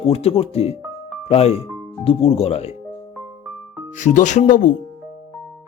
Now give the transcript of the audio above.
করতে করতে প্রায় দুপুর গড়ায়। সুদর্শনবাবু।